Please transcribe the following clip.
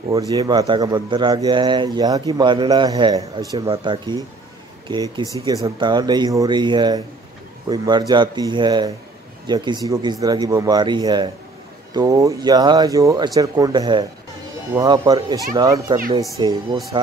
और ये माता का मंदिर आ गया है। यहाँ की मानना है अक्षर माता की कि किसी के संतान नहीं हो रही है, कोई मर जाती है या किसी को किसी तरह की बीमारी है, तो यहाँ जो अक्षर कुंड है वहाँ पर स्नान करने से वो।